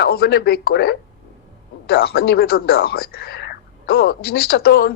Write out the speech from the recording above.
ওভেনে বেক করে দেওয়া হয়, নিবেদন দেওয়া হয়। তো জিনিসটা তো।